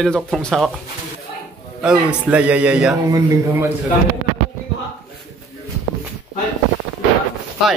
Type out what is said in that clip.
Jok tongsa. Oh, sila ya, ya, ya. Hai.